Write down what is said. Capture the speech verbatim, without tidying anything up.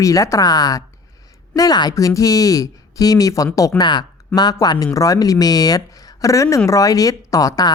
รีและตราด ในหลายพื้นที่ที่มีฝนตกหนักมากกว่า หนึ่งร้อย มิลลิเมตร หรือ หนึ่งร้อย ลิตรต่อตา